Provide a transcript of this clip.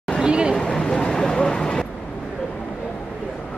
Gini gini.